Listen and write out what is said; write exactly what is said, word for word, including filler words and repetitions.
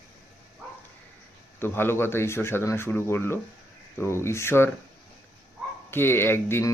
তো ভালো কথা, ঈশ্বর সাধনা শুরু করলো। তো ঈশ্বরকে একদিন।